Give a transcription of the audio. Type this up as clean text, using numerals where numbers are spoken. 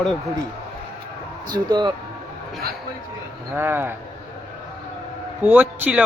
বড় ঘুড়ি জুতো, হ্যাঁ পড়ছিল।